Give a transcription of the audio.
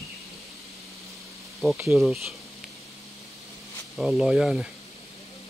Bakıyoruz. Vallahi yani.